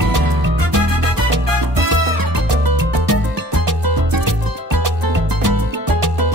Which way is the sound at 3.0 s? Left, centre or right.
Right.